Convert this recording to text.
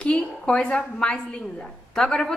Que coisa mais linda. Então agora eu vou